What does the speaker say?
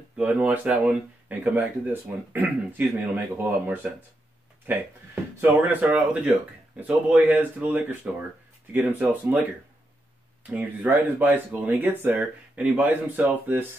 Go ahead and watch that one and come back to this one. Excuse me, it'll make a whole lot more sense. Okay, so we're going to start out with a joke. This old boy heads to the liquor store to get himself some liquor. And he's riding his bicycle, and he gets there, and he buys himself this